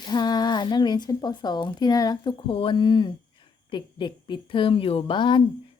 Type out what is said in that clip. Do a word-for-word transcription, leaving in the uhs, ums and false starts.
ค่ะนักเรียนชั้นป .สอง ที่น่ารักทุกคน เด็กๆปิดเทอมอยู่บ้าน